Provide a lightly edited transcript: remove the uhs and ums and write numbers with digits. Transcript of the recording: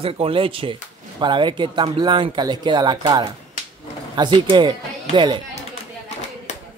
Hacer con leche para ver qué tan blanca les queda la cara. Así que, dele.